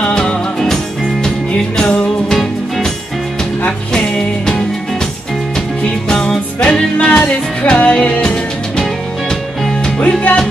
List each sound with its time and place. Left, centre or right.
0.0 s music: left
6.0 s music: centre
8.2 s music: centre
9.9 s music: left